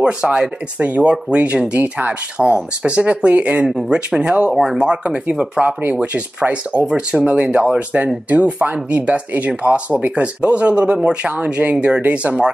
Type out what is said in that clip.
Side, it's the York Region detached home. Specifically in Richmond Hill or in Markham, if you have a property which is priced over $2 million, then do find the best agent possible because those are a little bit more challenging. Their days on market